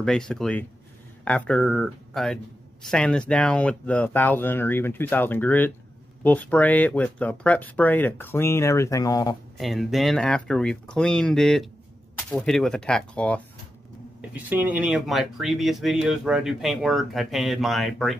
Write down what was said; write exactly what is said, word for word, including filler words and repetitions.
Basically, after I sand this down with the thousand or even two thousand grit, we'll spray it with the prep spray to clean everything off. And then after we've cleaned it, we'll hit it with a tack cloth. If you've seen any of my previous videos where I do paint work, I painted my brake